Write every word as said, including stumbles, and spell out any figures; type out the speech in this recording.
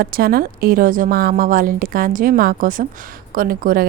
Channel. ఈరోజు మా అమ్మ వాళ్ళ ఇంటి కాంచి మా కోసం కొన్ని కూరగాయలు.